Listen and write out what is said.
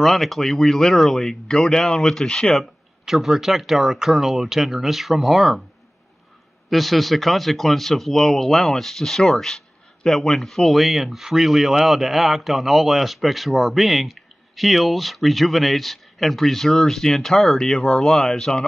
Ironically, we literally go down with the ship to protect our kernel of tenderness from harm. This is the consequence of low allowance to source, that when fully and freely allowed to act on all aspects of our being, heals, rejuvenates, and preserves the entirety of our lives on